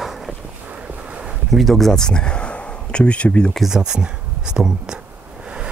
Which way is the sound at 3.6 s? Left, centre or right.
Centre.